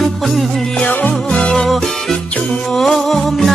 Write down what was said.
คนเดียว ชม